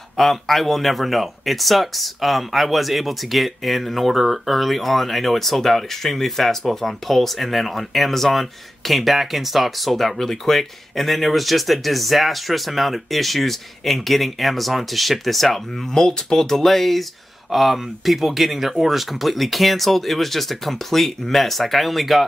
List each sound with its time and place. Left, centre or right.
0.2 s speech: centre
16.0 s speech: centre